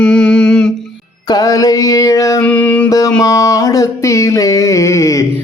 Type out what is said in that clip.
கலையிழந்த மாடத்திலே.